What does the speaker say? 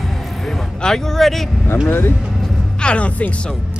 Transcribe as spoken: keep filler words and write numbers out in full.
Are you ready? I'm ready. I don't think so.